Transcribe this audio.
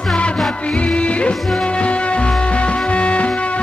Αγαπήσω.